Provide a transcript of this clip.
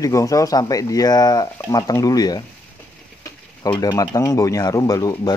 Digongso sampai dia matang dulu ya. Kalau udah matang baunya harum baru